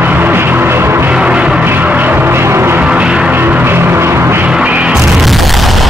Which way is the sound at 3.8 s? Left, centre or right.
Right.